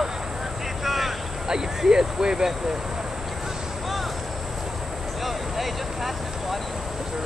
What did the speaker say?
I can see it. It's way back there. Yo, hey, just pass this one.